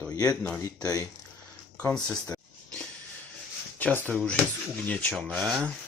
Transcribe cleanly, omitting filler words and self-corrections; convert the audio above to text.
Do jednolitej konsystencji. Ciasto już jest ugniecione.